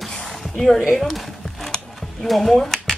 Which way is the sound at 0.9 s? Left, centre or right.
Centre.